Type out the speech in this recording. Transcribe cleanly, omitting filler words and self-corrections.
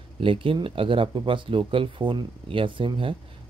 लेकिन अगर आपके पास लोकल फ़ोन या सिम है।